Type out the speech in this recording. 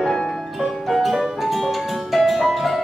(no speech)